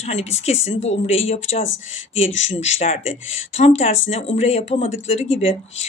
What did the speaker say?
Hani biz kesin bu umreyi yapacağız diye düşünmüşlerdi. Tam tersine umre yapamadıkları gibi.